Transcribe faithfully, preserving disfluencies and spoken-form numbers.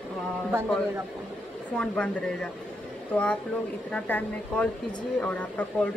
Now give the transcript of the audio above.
बंद रहेगा phone. Phone बंद रहेगा। तो आप लोग इतना टाइम में कॉल कीजिए और आपका कॉल।